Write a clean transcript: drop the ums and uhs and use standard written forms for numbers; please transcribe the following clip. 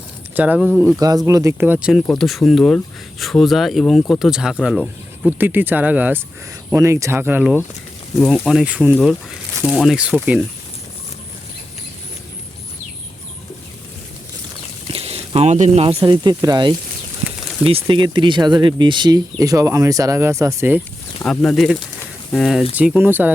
চারা গাছগুলো দেখতে পাচ্ছেন কত সুন্দর সোজা এবং কত ঝাঁকড়ালো। প্রতিটি চারা গাছ অনেক ঝাঁকড়ালো এবং অনেক সুন্দর এবং অনেক শৌখিন। আমাদের নার্সারিতে প্রায় 20 থেকে 30 হাজারের বেশি এসব আমের চারা গাছ আছে। আপনাদের যে কোনো চারা।